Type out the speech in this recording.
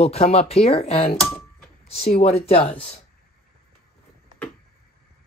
We'll come up here and see what it does.